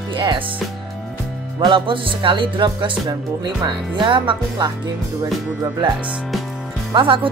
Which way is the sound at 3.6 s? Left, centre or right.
Right.